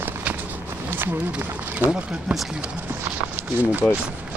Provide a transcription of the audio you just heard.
Nismo videli. Ima 15 kila. Ima 20.